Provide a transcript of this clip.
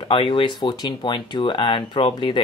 iOS 14.2 and probably the